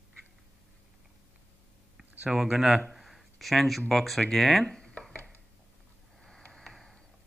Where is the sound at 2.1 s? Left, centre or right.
Right.